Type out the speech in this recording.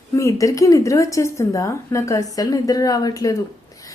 మీ ఇద్దరికీ నిద్ర వచ్చేస్తుందా? నాకు అస్సలు నిద్ర రావట్లేదు.